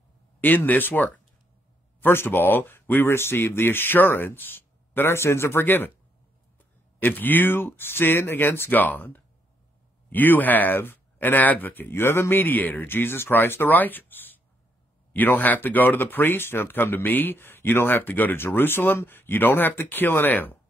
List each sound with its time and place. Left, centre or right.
0.4 s speech: left
7.0 s speech: left